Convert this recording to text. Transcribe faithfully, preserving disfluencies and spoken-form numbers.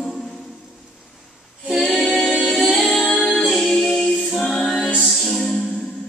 Hidden beneath my skin.